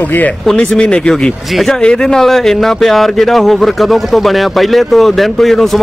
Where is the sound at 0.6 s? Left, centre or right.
Left.